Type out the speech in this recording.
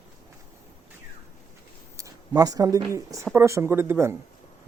মাঝখান দিয়ে কি সেপারেশন করে দিবেন?